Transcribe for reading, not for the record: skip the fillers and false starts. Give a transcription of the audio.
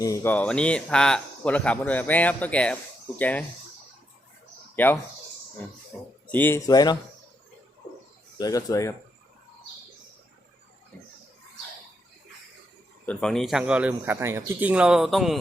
นี่ก็วันนี้พาพลขับมาด้วยครับแม่ครับตัวแก่ครับถูกใจไหม เดี๋ยว สีสวยเนาะ สวยก็สวยครับ ส่วนฝั่งนี้ช่างก็เริ่มขัดให้ครับ ที่จริงเราต้อง